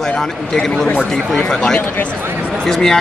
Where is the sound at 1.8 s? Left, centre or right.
Left.